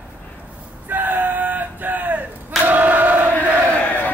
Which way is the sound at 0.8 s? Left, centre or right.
Right.